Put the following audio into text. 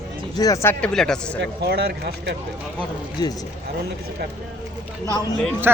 জি sir, চারটে বিলেট আছে sir. খড় আর ঘাস কাটবে? জি জি। আর অন্য কিছু কাটবে? স্যার।